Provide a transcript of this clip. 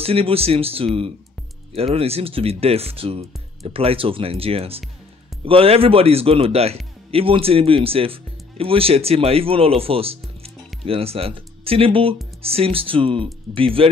Tinubu seems to, I don't know, he seems to be deaf to the plight of Nigerians. Because everybody is going to die. Even Tinubu himself, even Shettima, even all of us. You understand? Tinubu seems to be very